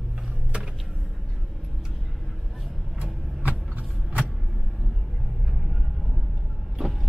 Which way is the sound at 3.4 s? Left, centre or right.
Right.